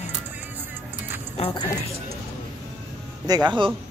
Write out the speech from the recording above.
Okay. They got who?